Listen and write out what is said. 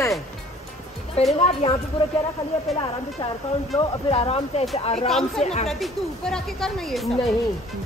पहले ना आप यहाँ पे पूरा चेहरा खाली है, पहले आराम से 4 काउंट लो और फिर आराम से ऐसे आराम से। प्रतीक तू ऊपर आके करना ये सब। नहीं।